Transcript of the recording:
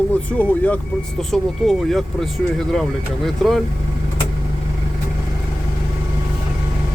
Стосовно того, як працює гідравліка. Нейтраль.